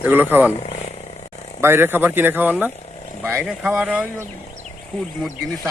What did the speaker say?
এগুলো খাওয়ান। বাইরের খাবার কিনে খাওয়ান না? বাইরে খাওয়ার ওই ফুড মুড জিনিস।